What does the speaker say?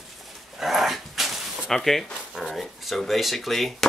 Okay. All right. So basically,